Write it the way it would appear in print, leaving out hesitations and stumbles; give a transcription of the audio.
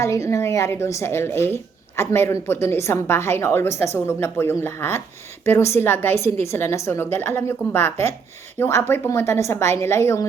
Nangyayari doon sa LA. At mayroon po doon isang bahay na almost nasunog na po yung lahat. Pero sila guys, hindi sila nasunog. Dahil alam niyo kung bakit? Yung apoy pumunta na sa bahay nila, yung